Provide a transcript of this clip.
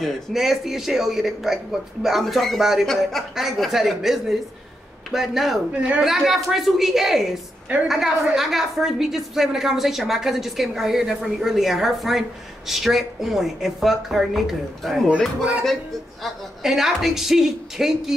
Nasty as shit. Oh yeah, they like, I'm gonna talk about it, but I ain't gonna tell their business. But no. But I got friends who eat ass. I got friends. We just was having a conversation. My cousin just came and got hair done from me earlier, and her friend strapped on and fuck her nigga. Come on, and I think she kinky.